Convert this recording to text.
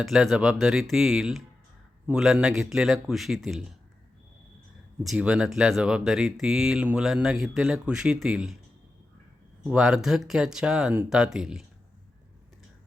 जीवनातल्या जबाबदारीतील, मुलांना घेतलेल्या कुशीतील, जीवनातल्या जबाबदारीतील, मुलांना घेतलेल्या कुशीतील, वार्धक्याच्या अंतातील.